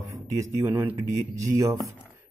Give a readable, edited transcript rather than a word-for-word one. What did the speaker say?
TST11 to G of.